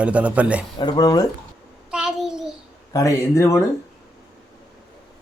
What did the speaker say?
തണുപ്പല്ലേ? എവിടെ പോണ നമ്മള്? കട. എന്തിനാ പോണ്?